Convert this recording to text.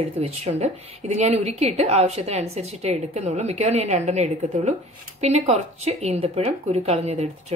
എടുത്ത് വെച്ചിട്ടുണ്ട്. ഇത് ഞാൻ ഉരുക്കിയിട്ട് ആവശ്യത്തിനനുസരിച്ചിട്ടേ എടുക്കുന്നുള്ളൂ. മിക്കവാറും ഞാൻ രണ്ടെണ്ണം എടുക്കത്തുള്ളൂ. പിന്നെ കുറച്ച് ഈന്തപ്പഴം കുരുക്കളഞ്ഞത് എടുത്തിട്ടുണ്ട്.